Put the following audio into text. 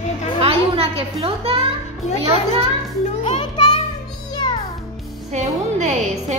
Hay una que flota y otra no. Esta es mío. Se hunde, se